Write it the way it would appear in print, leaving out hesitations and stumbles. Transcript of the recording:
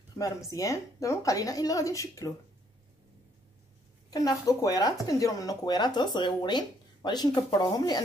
خمار مزيان. دابا بقى لينا الا غادي نشكلوه. كناخذوا كويرات، كنديروا منه كويرات صغيورين، وعلاش نكبروهم؟ لأن.